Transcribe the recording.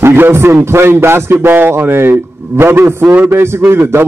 We go from playing basketball on a rubber floor, basically, the double.